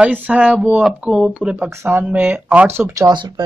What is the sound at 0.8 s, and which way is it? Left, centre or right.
Speech, centre.